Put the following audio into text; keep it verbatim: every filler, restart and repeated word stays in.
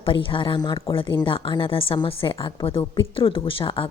ಪರಿಹಾರ ಮಾಡ್ಕೊಳ್ಳೋದ್ರಿಂದ ಹಣದ ಸಮಸ್ಯೆ ಆಗ್ಬೋದು, ಪಿತೃದೋಷ.